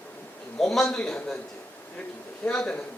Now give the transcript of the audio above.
못 만들게 한다든지 이렇게 이제 해야 되는.